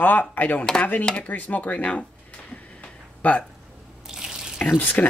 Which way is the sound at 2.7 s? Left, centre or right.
Left.